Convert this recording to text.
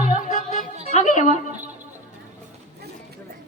आगे येवा.